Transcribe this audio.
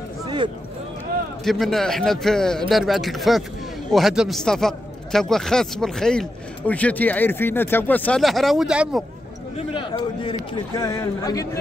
ديما إحنا في الأربعة الكفاف، وهذا مصطفى تاكوا خاص بالخيل وجا تيعير فينا تاكوا صلاح راه ولد عمو. وديرك لك يا المعلم.